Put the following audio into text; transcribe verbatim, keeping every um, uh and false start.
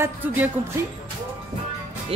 Tout bien compris.